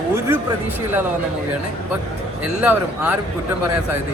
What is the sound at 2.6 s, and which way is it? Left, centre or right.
Speech, centre.